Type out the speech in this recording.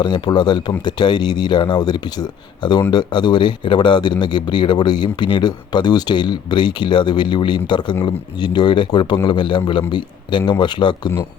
പറഞ്ഞപ്പോൾ അതല്പം തെറ്റായ രീതിയിലാണ് അവതരിപ്പിച്ചത്. അതുകൊണ്ട് അതുവരെ ഇടപെടാതിരുന്ന ഗബ്രി ഇടപെടുകയും പിന്നീട് പതിവ് സ്റ്റൈലിൽ ബ്രേക്ക് ഇല്ലാതെ വെല്ലുവിളിയും തർക്കങ്ങളും ജിന്റോയുടെ കുഴപ്പങ്ങളുമെല്ലാം വിളമ്പി രംഗം വഷളാക്കുന്നു.